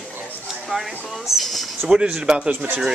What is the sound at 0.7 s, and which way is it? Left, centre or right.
Speech, centre.